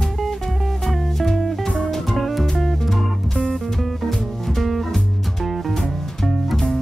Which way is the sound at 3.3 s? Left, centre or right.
Centre.